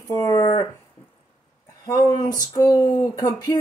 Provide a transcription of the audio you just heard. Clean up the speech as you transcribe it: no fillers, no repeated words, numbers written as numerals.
For homeschool computer.